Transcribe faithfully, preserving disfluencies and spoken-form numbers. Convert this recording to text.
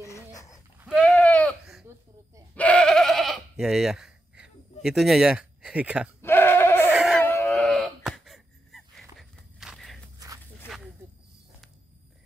Ya, ya, ya. Itunya ya. Ika.